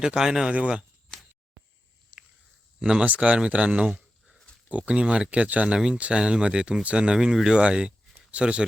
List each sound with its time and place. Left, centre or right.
0.0 s speech: centre
1.1 s a sound: centre
2.8 s speech: right
7.2 s speech: centre